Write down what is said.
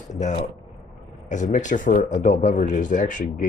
Now, as a mixer for adult beverages, they actually